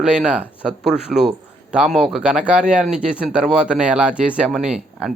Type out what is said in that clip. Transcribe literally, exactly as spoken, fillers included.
సత్పురుషులు తాము ఒక ఘనకార్యాన్ని చేసిన తరువాతనే అలా చేశామని.